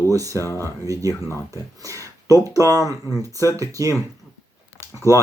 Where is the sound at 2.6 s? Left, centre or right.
Left.